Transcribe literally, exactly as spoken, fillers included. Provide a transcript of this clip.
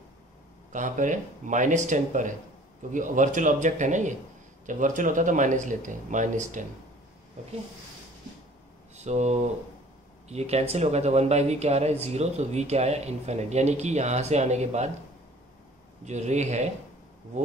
कहाँ पर है? माइनस टेन पर है, क्योंकि वर्चुअल ऑब्जेक्ट है ना ये। जब वर्चुअल होता है तो माइनस लेते हैं, minus ten. Okay, सो ये कैंसिल होगा तो one by we क्या आ रहा है? ज़ीरो। तो वी क्या आया? इन्फिनाइट। यानी कि यहाँ से आने के बाद जो रे है।